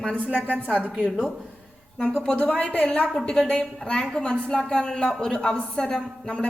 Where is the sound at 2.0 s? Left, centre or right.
Centre.